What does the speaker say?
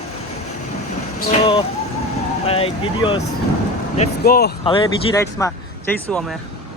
Oh my ગીડિયોસ, let's go. હવે બીજી રાઇડ્સમાં જઈશું અમે.